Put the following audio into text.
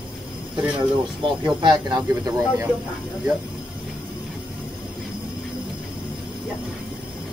Put in a little small peel pack and I'll give it to Romeo. Oh, peel pack. Okay. Yep. Yep.